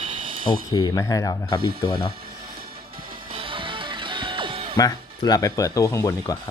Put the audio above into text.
โอเคไม่ให้เรานะครับ อีกตัวเนาะ มาเราไปเปิดตู้ข้างบนดีกว่าครับ